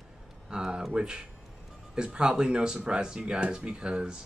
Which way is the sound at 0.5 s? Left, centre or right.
Centre.